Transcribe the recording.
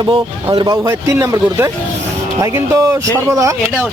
আমাদের বাবু ভাই 3 নম্বর গরুতে। ভাই কিন্তু সর্বদা। এটাও।